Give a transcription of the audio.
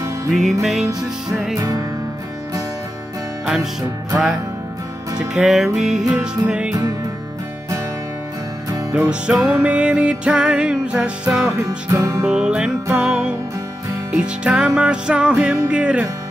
remains the same. I'm so proud to carry his name. Though so many times I saw him stumble and fall, each time I saw him get up,